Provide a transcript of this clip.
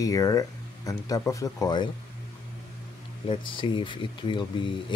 Here on top of the coil. Let's see if it will be